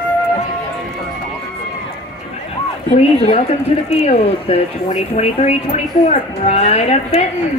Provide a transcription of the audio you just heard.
Please welcome to the field the 2023-24 Pride of Benton.